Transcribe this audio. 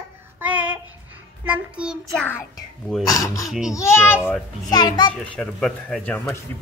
और नमकीन चाट। वो है नमकीन चाट, ये शरबत है जामा शरीफ।